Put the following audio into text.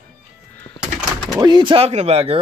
What are you talking about, girl?